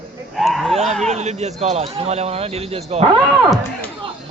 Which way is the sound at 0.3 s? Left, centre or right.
Centre.